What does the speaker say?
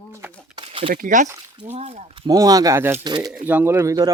এটা কি গাছ? মহুয়া গাছ আছে জঙ্গলের ভিতরে।